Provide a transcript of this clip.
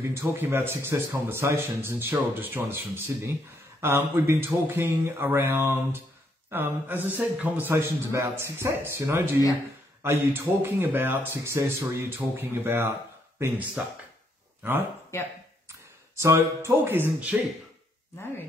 Been talking about success conversations, and Cheryl just joined us from Sydney. We've been talking around, as I said, conversations about success. You know, are you talking about success or are you talking about being stuck? All right? Yep. So talk isn't cheap. No.